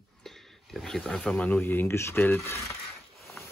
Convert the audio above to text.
Die habe ich jetzt einfach mal nur hier hingestellt.